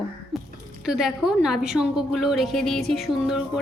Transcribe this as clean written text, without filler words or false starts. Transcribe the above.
তো দেখো নাভিশঙ্খগুলো রেখে দিয়েছি সুন্দর করে।